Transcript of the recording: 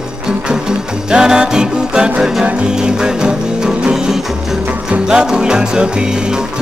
Dan hatiku kan bernyanyi, bernyanyi lagu yang sepi.